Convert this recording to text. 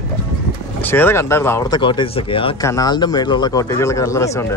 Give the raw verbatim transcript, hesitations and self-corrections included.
ശ്വേത കണ്ടായിരുന്നു അവിടുത്തെ കോട്ടേജസ് ഒക്കെ? ആ കനാലിന്റെ മേളിലുള്ള കോട്ടേജുകളൊക്കെ നല്ല രസമുണ്ട്.